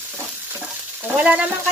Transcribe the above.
Kung wala naman